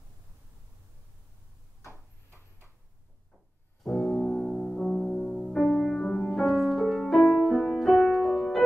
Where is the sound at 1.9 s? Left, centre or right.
Right.